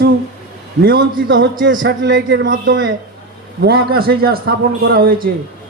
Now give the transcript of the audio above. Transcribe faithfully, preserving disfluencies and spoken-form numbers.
নিয়ন্ত্রিত হচ্ছে স্যাটেলাইটের মাধ্যমে, মহাকাশে যা স্থাপন করা হয়েছে।